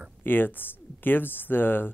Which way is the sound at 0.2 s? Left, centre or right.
Left.